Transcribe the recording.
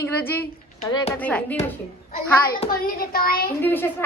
इंग्रजी सगळे एकत्रच आहे. हिंदी विषय. हाय. कोणी देतो आहे? हिंदी विषय.